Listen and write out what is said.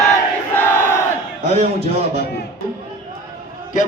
હવે હું જવાબ આપું કે.